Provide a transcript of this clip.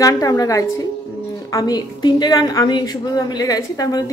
গানটা আমরা গাইছি, আমি তিনটে গান আমি সুব্রত মিলে গাইছি, তার মধ্যে।